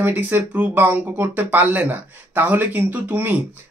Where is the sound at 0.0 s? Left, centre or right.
Right.